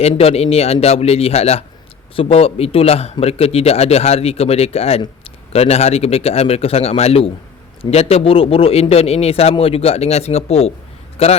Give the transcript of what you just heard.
Indon ini anda boleh lihatlah. Sebab itulah mereka tidak ada hari kemerdekaan. Kerana hari kemerdekaan mereka sangat malu. Senjata buruk-buruk Indon ini sama juga dengan Singapura. Sekarang.